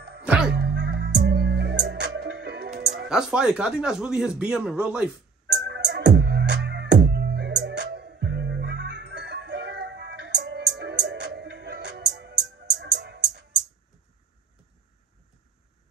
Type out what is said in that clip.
Damn. That's fire, 'cause I think that's really his BM in real life.